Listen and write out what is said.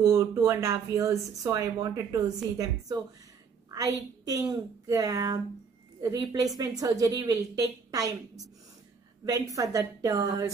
2.5 years. So I wanted to see them. So I think replacement surgery will take time. Went for that.